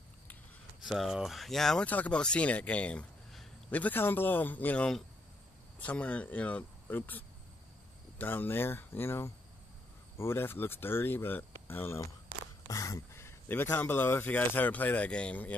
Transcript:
So, yeah, I want to talk about CNET game. Leave a comment below, you know, somewhere, you know, oops, down there, you know. Ooh, that looks dirty, but I don't know. Leave a comment below if you guys ever play that game. You